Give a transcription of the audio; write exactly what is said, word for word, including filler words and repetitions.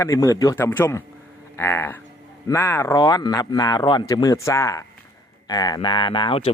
ในมืดอยู่ท่านผู้ชม อ่า หน้าร้อนนะครับหน้าร้อนจะมืดซ่า อ่าหน้าหนาวจะ